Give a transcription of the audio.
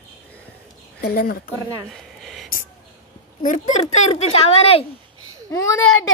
എല്ലാം നടക്കും. നിർത്തി നിർത്തി നിർത്തി ചാവാനായി. 3.